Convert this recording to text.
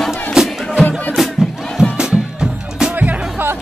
Oh my God, I'm